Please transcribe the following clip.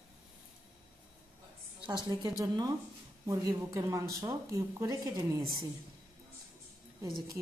শাসলিকের জন্য মুরগির বুকের মাংস কিউব করে কেটে নিয়েছি। এই যে।